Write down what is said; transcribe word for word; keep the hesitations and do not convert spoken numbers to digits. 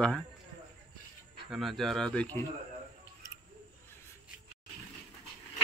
है। इसका नज़ारा देखिए।